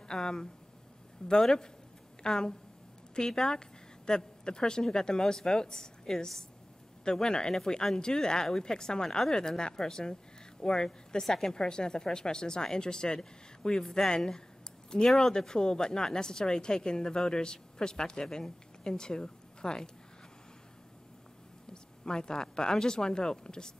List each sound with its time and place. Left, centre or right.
0.1 s a woman's voice: centre
22.0 s speech: centre